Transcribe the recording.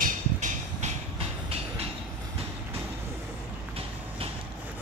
(no speech)